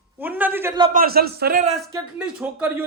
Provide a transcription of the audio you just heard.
ઉન્નતિ જેટલા પાર્સલ સરેરાશ કેટલી છોકરીઓ?